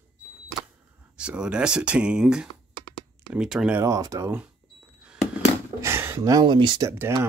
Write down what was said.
So that's a thing. Let me turn that off though. Now let me step down.